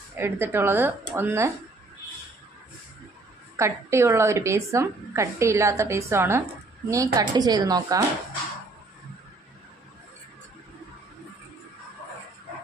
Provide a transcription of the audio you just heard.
എടുത്തിട്ടുള്ളത്. ഒന്ന് കട്ടിയുള്ള ഒരു പീസും കട്ടിയില്ലാത്ത പീസുമാണ്. ഇനി കട്ട് ചെയ്ത് നോക്കാം.